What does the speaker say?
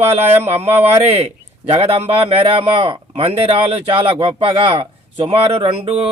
దేవాలయం అమ్మవారి జగదంబ మేరమ్మ మందిరాలు చాలా గొప్పగా సుమారు 2